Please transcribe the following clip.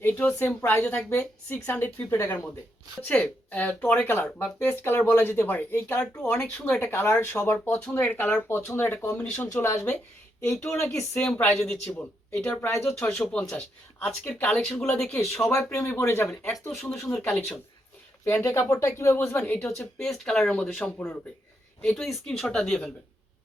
এটাও সেম প্রাইসে থাকবে 650 টাকার মধ্যে। হচ্ছে টরে কালার বা পেস্ট কালার বলা যেতে পারে। এই কালারটা অনেক সুন্দর একটা কালার, সবার পছন্দের একটা কালার, পছন্দের একটা কম্বিনেশন চলে আসবে। এইটাও নাকি সেম প্রাইজে দিচ্ছি বোন, এটার প্রাইসও 650। আজকের কালেকশনগুলো দেখে সবাই প্রেমে পড়ে যাবেন, এত সুন্দর সুন্দর কালেকশন। প্যান্টের কাপড়টা কীভাবে বুঝবেন? এটা হচ্ছে পেস্ট কালারের মধ্যে সম্পূর্ণরূপে। এটাও স্ক্রিনশটটা দিয়ে ফেলবেন।